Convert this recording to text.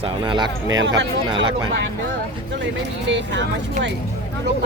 สาวน่ารักแมนครับ น่ารักมาก โรงพยาบาลเด้อก็เลยไม่มีเลขามาช่วยโรง